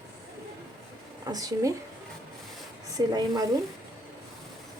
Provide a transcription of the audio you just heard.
अशी मी सिलाई मारून.